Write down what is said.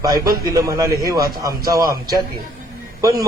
Bible दिलं, म्हणाले, हे वाच, आमचा व आमच्यात ये. पण.